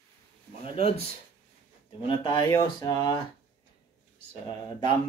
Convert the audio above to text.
Mga lods, ito muna tayo sa dam.